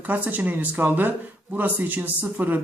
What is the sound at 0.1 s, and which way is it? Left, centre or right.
Speech, right.